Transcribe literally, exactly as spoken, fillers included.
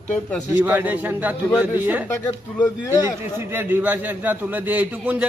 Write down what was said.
ডিভাইডেশনটা তুলে দিয়ে ডিভাইডেশনটাকে তুলে দিয়ে ইলেকট্রিসিটির ডিভাইসটা তুলে দিয়ে এইটুকুন।